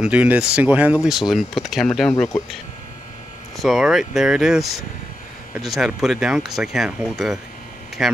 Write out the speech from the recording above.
I'm doing this single-handedly, so let me put the camera down real quick. So alright, there it is. I just had to put it down because I can't hold the camera.